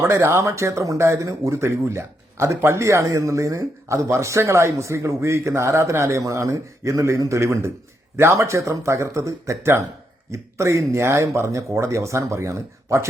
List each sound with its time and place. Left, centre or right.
0.0 s speech: right